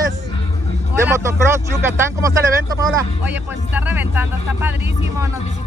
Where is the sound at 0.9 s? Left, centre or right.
Centre.